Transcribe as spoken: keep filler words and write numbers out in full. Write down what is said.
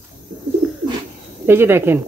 এই যে দেখেন।